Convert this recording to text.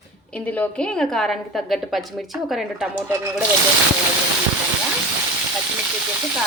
ఇందులోకి ఇంకా కారానికి తగ్గట్టు పచ్చిమిర్చి, ఒక 2 టమోటాలను కూడా వేసేసుకోవాలి ఫ్రెండ్స్. ఈ విధంగా పచ్చిమిర్చి వచ్చేసి.